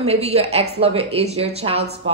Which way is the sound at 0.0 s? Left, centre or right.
Centre.